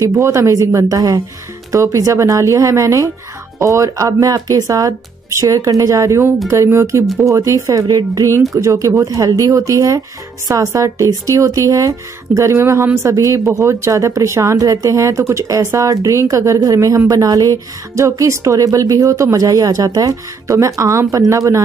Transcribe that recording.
बहुत अमेजिंग बनता है। तो पिज़्ज़ा बना लिया है मैंने और अब मैं आपके साथ शेयर करने जा रही हूँ गर्मियों की बहुत ही फेवरेट ड्रिंक, जो कि बहुत हेल्दी होती है, साथ साथ टेस्टी होती है। गर्मियों में हम सभी बहुत ज़्यादा परेशान रहते हैं, तो कुछ ऐसा ड्रिंक अगर घर में हम बना ले जो कि स्टोरेबल भी हो तो मज़ा ही आ जाता है। तो मैं आम पन्ना बना।